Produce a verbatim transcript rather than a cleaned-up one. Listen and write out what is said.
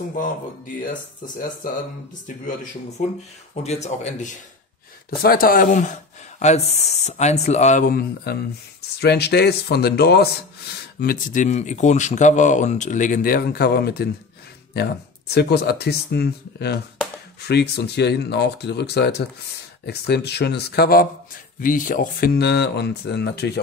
War. Die erst, das erste Album, das Debüt hatte ich schon gefunden und jetzt auch endlich das zweite Album als Einzelalbum, ähm, Strange Days von den Doors mit dem ikonischen Cover und legendären Cover mit den, ja, Zirkusartisten, äh, Freaks und hier hinten auch die Rückseite. Extrem schönes Cover, wie ich auch finde, und äh, natürlich auch.